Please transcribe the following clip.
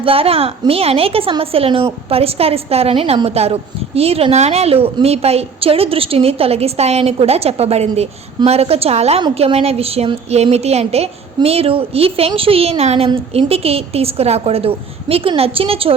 ద్వారా మీ అనేక సమస్యలను పరిష్కరిస్తారని నమ్ముతారు. ఈ నాణేలు మీపై చెడు దృష్టిని తొలగిస్తాయని కూడా చెప్పబడింది. మరొక చాలా ముఖ్యమైన విషయం ఏమిటి అంటే, మీరు ఈ ఫెంగ్ షుయి నాణెం ఇంటికి తీసుకురాకూడదు. మీకు నచ్చిన చోట.